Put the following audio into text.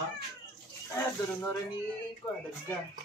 Doro nore ni ko adagga.